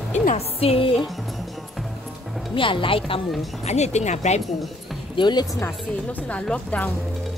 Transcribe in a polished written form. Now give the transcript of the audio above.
E na say me I like am o. I no dey take na bribe o. The only thing na say, you know say na lockdown.